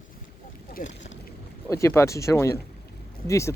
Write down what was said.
Оті перші червоні. 200.